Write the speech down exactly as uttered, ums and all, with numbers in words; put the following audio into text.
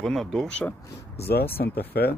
Вона довша за Санта-Фе.